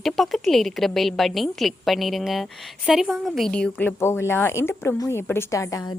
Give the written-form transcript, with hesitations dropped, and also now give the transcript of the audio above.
பக்கத்தில் இருக்கிற பெல் பட்டனையும் கிளிக் பண்ணிடுங்க. சரி வாங்க வீடியோக்குள்ளே போகலாம். இந்த ப்ரோமோ எப்படி ஸ்டார்ட் ஆகுது?